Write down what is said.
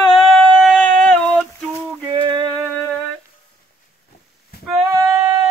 Od tuge.